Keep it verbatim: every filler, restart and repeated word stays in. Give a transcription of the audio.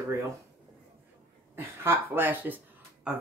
Real. Hot flashes are